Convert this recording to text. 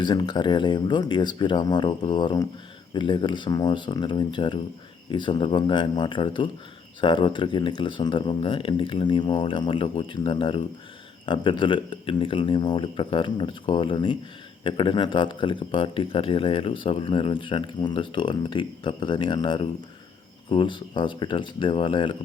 Division కార్యాలయంలో DSP Ramarao బుధవారం విలేకరుల సమావేశం నిర్వహించారు. ఈ సందర్భంగా ఆయన మాట్లాడుతూ సార్వత్రిక ఎన్నికల సందర్భంగా ఎన్నికల నియమావళి అమల్లోకి వచ్చిందన్నారు. అభ్యర్థులు ఎన్నికల నియమావళి ప్రకారం నడుచుకోవాలని, ఎక్కడైనా తాత్కాలిక పార్టీ కార్యాలయాలు, సభలు నిర్వహించడానికి ముందస్తు అనుమతి తప్పదని అన్నారు. స్కూల్స్, హాస్పిటల్స్, దేవాలయాలకు.